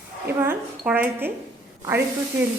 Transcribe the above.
এবার কড়াইতে আরেকটু তেল।